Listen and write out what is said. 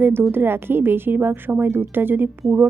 দুধ রাখি, বেশিরভাগ সময় দুধটা যদি পুরো।